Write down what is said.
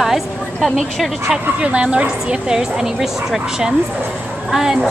But make sure to check with your landlord to see if there's any restrictions.